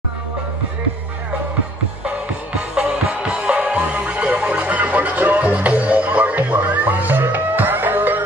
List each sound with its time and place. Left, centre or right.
2.7 s music: centre; by 8.2 s right